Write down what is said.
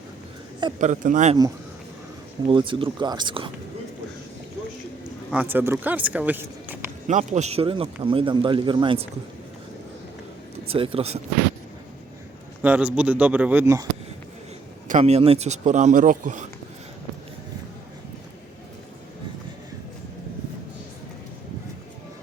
І перетинаємо вулицю Друкарську. А це Друкарська, вихід на площу Ринок, а ми йдемо далі Вірменською. Тут це якраз зараз буде добре видно кам'яницю з порами року.